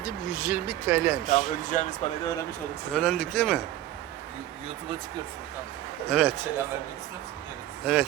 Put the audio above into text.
120 TL'ymiş. Tamam, ödeyeceğimiz parayı da öğrenmiş olduk. Öğrendik değil mi? YouTube'a çıkıyorsun tamam. Evet. Selam vermek ister misin? Evet. Evet.